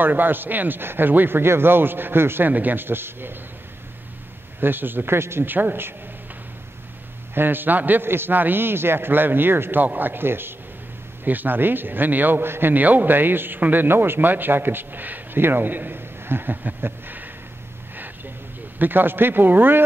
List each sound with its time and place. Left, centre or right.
0.0 s a man's voice: right
4.6 s a man's voice: right
7.3 s a man's voice: right
17.9 s a sound: right
18.8 s a man's voice: right